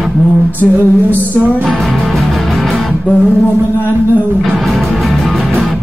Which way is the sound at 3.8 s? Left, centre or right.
Right.